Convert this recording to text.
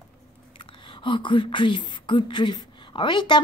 Oh, good grief, good grief. Alright,